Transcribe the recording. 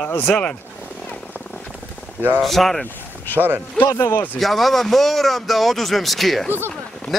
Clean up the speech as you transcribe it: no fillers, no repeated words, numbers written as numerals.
Zelen. Ja... Šaren. Šaren. To da vozi. Ja vama moram da oduzmem skije. Ne.